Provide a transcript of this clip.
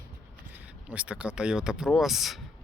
Ось така Toyota Proace.